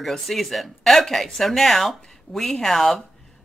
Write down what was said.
Season. Okay, so now we have